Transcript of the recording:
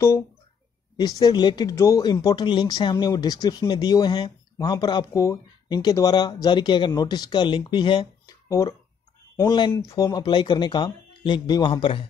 इससे रिलेटेड जो important links हैं हमने वो डिस्क्रिप्शन में दिए हुए हैं, वहाँ पर आपको इनके द्वारा जारी किया गया नोटिस का लिंक भी है और online form apply करने का लिंक भी वहाँ पर है।